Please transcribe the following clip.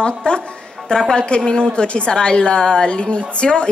Tra qualche minuto ci sarà l'inizio.